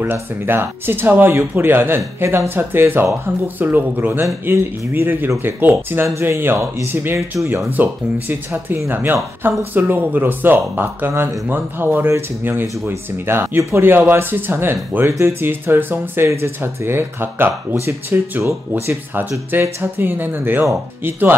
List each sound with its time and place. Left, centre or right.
0.0 s speech: right
19.6 s speech: right